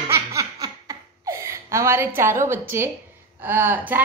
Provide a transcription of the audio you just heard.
हमारे चारों बच्चे, चार.